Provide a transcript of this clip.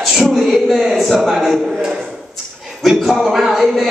Truly, amen, somebody. We call around, amen.